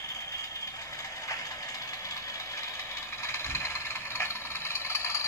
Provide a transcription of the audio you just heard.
(no speech)